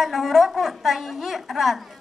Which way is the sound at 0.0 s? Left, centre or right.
Centre.